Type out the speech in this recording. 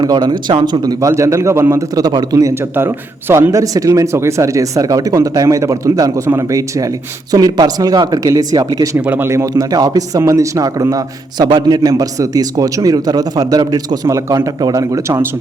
కావడానికి ఛాన్స్ ఉంటుంది. వాళ్ళు జనరల్గా 1 మంత్ తర్వాత పడుతుంది అని చెప్తారు. సో అందరి సెటిల్మెంట్స్ ఒకేసారి చేస్తారు కాబట్టి కొంత టైం అయితే పడుతుంది. దానికోసం మనం వెయిట్ చేయాలి. సో మీరు పర్సనల్గా అక్కడికి వెళ్ళేసి అప్లికేషన్ ఇవ్వడం వల్ల ఏమవుతుందంటే ఆఫీస్కి సంబంధించిన అక్కడ ఉన్న సబార్డినేట్ నెంబర్స్ తీసుకోవచ్చు. మీరు తర్వాత ఫర్దర్ అప్డేట్స్ కోసం వాళ్ళకి కాంటాక్ట్ అవ్వడానికి కూడా ఛాన్స్ ఉంటుంది.